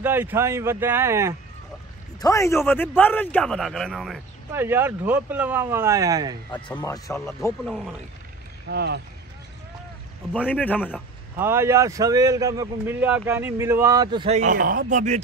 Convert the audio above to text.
اتھائیں ودے ہیں۔ اتھائیں جو ودے، بر اچ کیا ودا کریندا ہیں؟ بھائی یار، دھوپ لواوݨ آیا ہیں۔ اچھا، ماشاءاللہ، دھوپ لواوݨ آئے۔ ہاں۔ ابا نہیں ٻیٹھا میݙا؟ ہاں یار، سویل دا میکوں ملیا کائنی، ملوا تو سہی ہے۔ ہاں، ابا ٻیٹھا۔